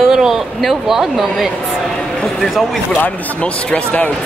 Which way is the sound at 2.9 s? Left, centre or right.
Left.